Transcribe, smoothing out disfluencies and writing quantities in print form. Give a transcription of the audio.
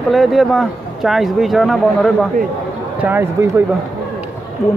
ប្លេទៀតបាទចាយស្វីច្រើនណាស់បងនរិទ្ធបាទចាយស្វីវិញបាទ។